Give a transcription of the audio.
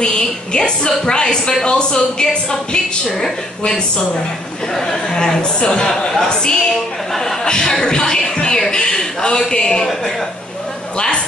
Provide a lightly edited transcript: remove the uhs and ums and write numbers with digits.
Gets the prize, but also gets a picture with Solenn. Right, so see, right here. Okay. Last.